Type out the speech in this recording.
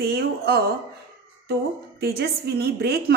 Save a, તો તેજસ્વીની break.